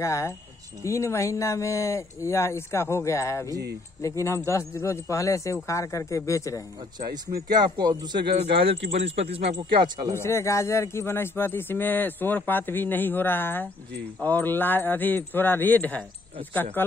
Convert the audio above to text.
है। 3 महीना में यह इसका हो गया है अभी, लेकिन हम 10 रोज पहले से उखाड़ करके बेच रहे हैं। अच्छा, इसमें क्या आपको दूसरे गाजर की बनस्पत इसमें आपको क्या अच्छा लगा? दूसरे गाजर की बनस्पत इसमें सोर पात भी नहीं हो रहा है जी, और अभी थोड़ा रेड है इसका।